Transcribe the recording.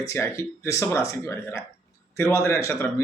ஆகி ரிஷபராசிக்கு வருகிறார். திருவாதிரை நட்சத்திரம்.